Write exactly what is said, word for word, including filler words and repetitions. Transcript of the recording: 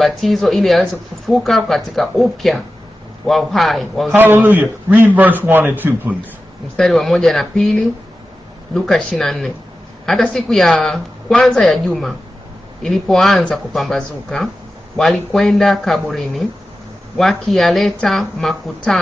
Ubatizo ili aweze kufufuka katika upya wa uhai wa uzima. Hallelujah. Read verse one and two, please. Mstari wa moja na pili, Luka ishirini na nne. Hata siku ya kwanza ya juma ilipoanza kupambazuka, walikwenda kaburini wakiyaleta makutano.